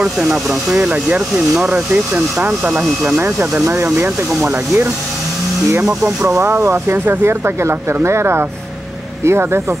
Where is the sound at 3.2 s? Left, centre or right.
Right.